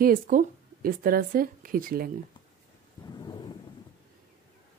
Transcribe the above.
इसको इस तरह से खींच लेंगे।